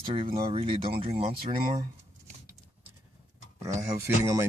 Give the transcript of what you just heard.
Even though I really don't drink Monster anymore. But I have a feeling I might